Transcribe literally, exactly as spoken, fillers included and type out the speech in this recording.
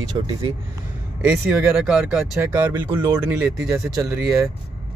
छोटी सी। एसी वगैरह कार का अच्छा है, कार बिल्कुल लोड नहीं लेती जैसे चल रही है।